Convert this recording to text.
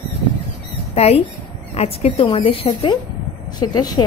তাই আজকে তোমাদের সাথে সেটা শেয়ার।